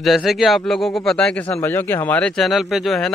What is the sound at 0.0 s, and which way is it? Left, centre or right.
Speech, centre.